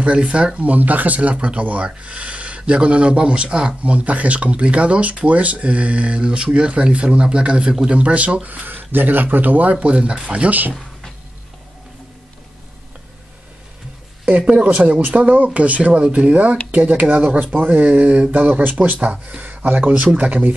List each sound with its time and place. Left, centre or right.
0.0 s speech: right
3.8 s speech: right
8.6 s speech: right
14.4 s speech: right
15.0 s speech: right
16.7 s speech: right
17.1 s speech: right
19.4 s a sound: right
19.9 s speech: right